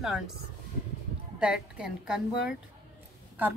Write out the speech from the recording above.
Plants that can convert carbon.